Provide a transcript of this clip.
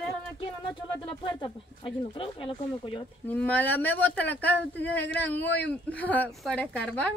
Dejan aquí en la noche de la puerta, pues. Allí no creo que lo come coyote. Ni mala me bota la casa, usted ya es gran hoyo para escarbar.